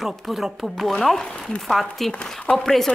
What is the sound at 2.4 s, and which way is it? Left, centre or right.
Speech, centre.